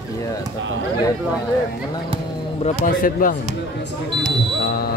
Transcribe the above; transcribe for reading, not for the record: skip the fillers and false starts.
Iya, Tatang Priyatna menang berapa set, Bang?